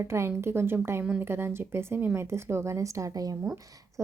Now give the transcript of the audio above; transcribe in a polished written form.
ట్రైన్కి కొంచెం టైం ఉంది కదా అని చెప్పేసి మేమైతే స్లోగానే స్టార్ట్ అయ్యాము. సో.